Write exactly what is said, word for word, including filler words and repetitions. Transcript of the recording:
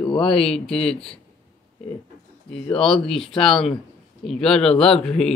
Why did it, did all these towns enjoy the luxury?